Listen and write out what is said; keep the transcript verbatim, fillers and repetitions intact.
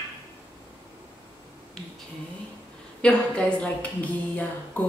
Okay. Yo guys, like ngiya.